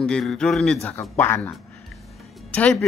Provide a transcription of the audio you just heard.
Kunge ritori nedzakakwana type.